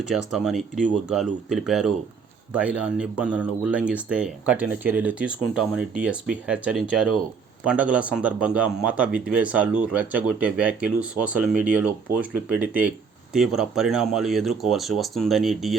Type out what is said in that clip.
చేస్తామని ఇరు వర్గాలు తెలిపారు. బైలా నిబంధనలను ఉల్లంఘిస్తే కఠిన చర్యలు తీసుకుంటామని డీఎస్పీ హెచ్చరించారు. పండగల సందర్భంగా మత విద్వేషాలు రెచ్చగొట్టే వ్యాఖ్యలు, సోషల్ మీడియాలో పోస్టులు పెడితే తీవ్ర పరిణామాలు ఎదుర్కోవాల్సి వస్తుందని.